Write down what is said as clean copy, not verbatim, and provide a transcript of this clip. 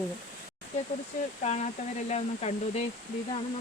കുറിച്ച് കാണാത്തവരെല്ലാം ഒന്ന് കണ്ടു. ദേ ഇതാണ്.